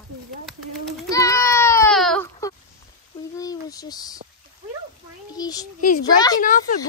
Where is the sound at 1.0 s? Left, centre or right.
Centre.